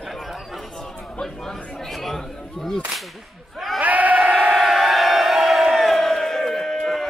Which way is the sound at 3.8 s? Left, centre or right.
Right.